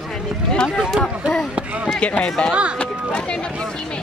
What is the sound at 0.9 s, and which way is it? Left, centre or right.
Speech, centre.